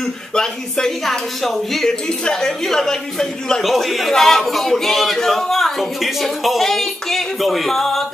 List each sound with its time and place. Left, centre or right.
0.3 s a woman's voice: centre
3.6 s speech: centre